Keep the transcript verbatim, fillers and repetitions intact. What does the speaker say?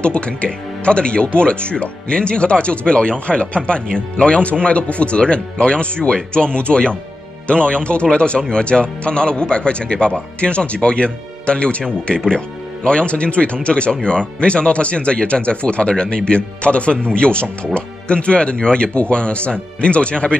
都不肯给。他的理由多了去了。连金和大舅子被老杨害了，判半年。老杨从来都不负责任，老杨虚伪，装模作样。等老杨偷偷来到小女儿家，他拿了五百块钱给爸爸，添上几包烟，但六千五给不了。老杨曾经最疼这个小女儿，没想到他现在也站在负他的人那边，他的愤怒又上头了，跟最爱的女儿也不欢而散。临走前还被。